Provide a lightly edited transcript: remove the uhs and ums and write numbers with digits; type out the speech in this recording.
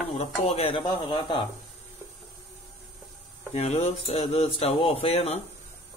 ഇവിടെ പോകേര ബഹളാട്ടാ. ഞങ്ങള് ഇത് സ്റ്റൗ ഓഫ് ചെയ്യണം.